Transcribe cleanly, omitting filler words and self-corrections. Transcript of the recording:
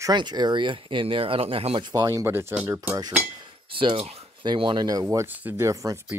Trench area in there. I don't know how much volume, but it's under pressure. So they want to know what's the difference.